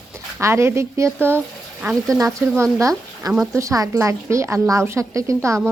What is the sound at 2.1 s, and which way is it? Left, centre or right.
A woman's voice, right.